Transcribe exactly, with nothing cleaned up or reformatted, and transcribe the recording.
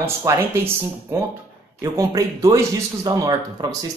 Uns quarenta e cinco conto, eu comprei dois discos da Norton, para vocês.